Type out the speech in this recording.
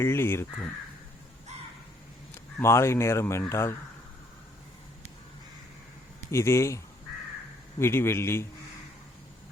வெள்ளி இருக்கும். மாலை நேரம் என்றால் இதே விடிவெள்ளி.